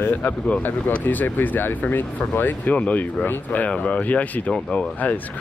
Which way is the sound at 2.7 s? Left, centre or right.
Left.